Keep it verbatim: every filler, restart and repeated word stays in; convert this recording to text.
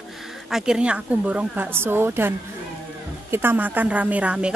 Akhirnya aku borong bakso dan kita makan rame-rame.